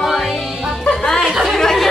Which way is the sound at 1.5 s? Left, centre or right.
Centre.